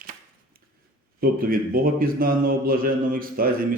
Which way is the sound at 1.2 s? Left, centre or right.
Right.